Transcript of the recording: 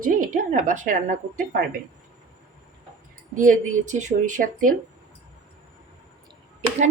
এটা বাসায় রান্না করতে পারবেন। দিয়ে দিয়েছি সরিষার তেল। এখানে।